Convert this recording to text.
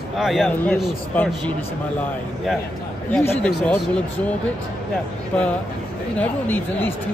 I want a little sponginess in my line. Yeah. Usually the rod will absorb it. Yeah. But you know, everyone needs at least 2